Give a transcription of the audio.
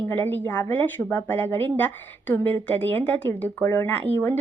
ತಿಂಗಳಲ್ಲಿ ಯಾವೆಲ್ಲ ಶುಭ ಫಲಗಳಿಂದ ತುಂಬಿರುತ್ತದೆ ಅಂತ ತಿಳಿದುಕೊಳ್ಳೋಣ. ಈ ಒಂದು.